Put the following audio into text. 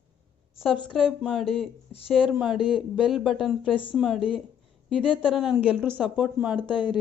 Subscribe ಮಾಡಿ, share ಮಾಡಿ, bell button press ಮಾಡಿ. ಇದೇ ಥರ ನನಗೆಲ್ಲರೂ ಸಪೋರ್ಟ್ ಮಾಡ್ತಾಯಿರಿ.